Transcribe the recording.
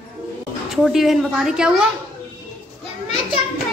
छोटी बहन बता रही क्या हुआ?